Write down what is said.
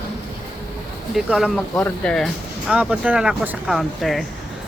Hindi ko alam mag-order. Ah, punta na lang ako sa counter.